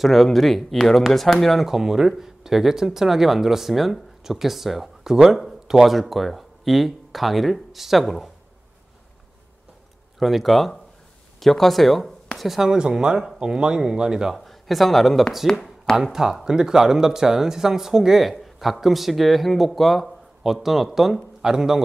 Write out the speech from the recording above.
저는 여러분들이 이 여러분들 삶이라는 건물을 되게 튼튼하게 만들었으면 좋겠어요. 그걸 도와줄 거예요. 이 강의를 시작으로. 그러니까 기억하세요. 세상은 정말 엉망인 공간이다. 세상은 아름답지 않다. 근데 그 아름답지 않은 세상 속에 가끔씩의 행복과 어떤 어떤 아름다운